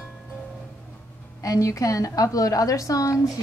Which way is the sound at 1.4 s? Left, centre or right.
Left.